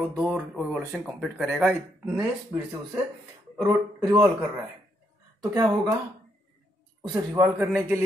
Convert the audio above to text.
वो दो revolution complete करेगा, इतने स्पीड से उसे रिवॉल्व कर रहा है। तो क्या होगा, उसे रिवॉल्व करने के लिए।